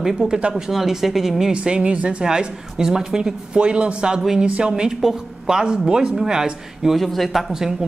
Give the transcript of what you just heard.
Porque ele está custando ali cerca de R$ 1.100, R$ 1.200, um smartphone que foi lançado inicialmente por quase R$ 2.000 e hoje você está conseguindo